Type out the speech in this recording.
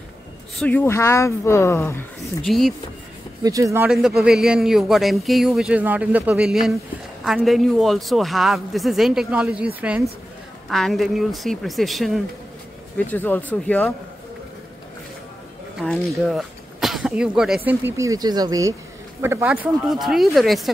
So you have Jeep, which is not in the pavilion. You've got MKU, which is not in the pavilion. And then you also have, this is Zen Technologies, friends. And then you'll see Precision, which is also here. And you've got SMPP, which is away. But apart from 2, 3, the rest have